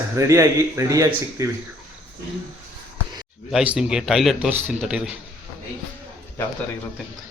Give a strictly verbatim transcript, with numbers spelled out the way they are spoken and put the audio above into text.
ರೆಡಿಯಾಗಿ ರೆಡಿಯಾಗಿ ಸಿಗ್ತೀವಿ. ಗಾಯ್ಸ್, ನಿಮಗೆ ಟಾಯ್ಲೆಟ್ ತೋರಿಸ್ತೀನಿ ತಡೀರಿ, ಯಾವ ಥರ ಇರುತ್ತೆ ಅಂತ.